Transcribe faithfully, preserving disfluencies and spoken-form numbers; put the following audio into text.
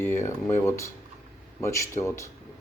Ми от, бачите, от.